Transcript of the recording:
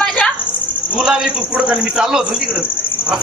माझ्या. तू लागली, तू पुढे झाली, मी चाललो होतो ना तिकडं.